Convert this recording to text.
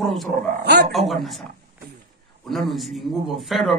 Sɔrɔla aw ka na sa. O nan'o sigi, n ko bɔn, fɛn dɔ.